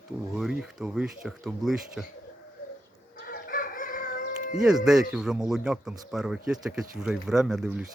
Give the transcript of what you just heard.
Хто вгорі, хто вище, хто ближче. Є деякі вже молодняк там з первих, є таке вже й время дивлюся.